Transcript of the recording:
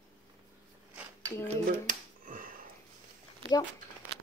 Do you need Cucumber. Yep.